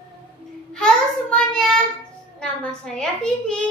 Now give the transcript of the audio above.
Halo semuanya, nama saya Vivi.